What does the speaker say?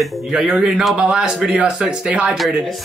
You already know my last video, I said stay hydrated.